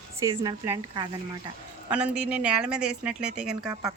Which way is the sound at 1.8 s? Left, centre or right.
Centre.